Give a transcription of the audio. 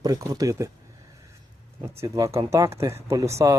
Прикрутити ці два контакти. Полюса.